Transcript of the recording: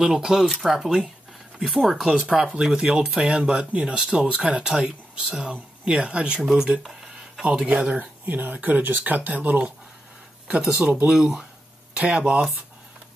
Little closed properly. Before it closed properly with the old fan, but you know, still was kind of tight. So yeah, I just removed it altogether. You know, I could have just cut this little blue tab off.